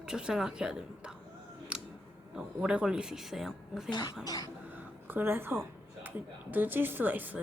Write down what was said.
좀 생각해야 됩니다. 너무 오래 걸릴 수 있어요. 생각하면. 그래서 늦을 수가 있어요.